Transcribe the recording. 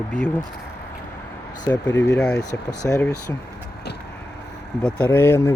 Пробігу. Все перевіряється по сервісу. Батарея не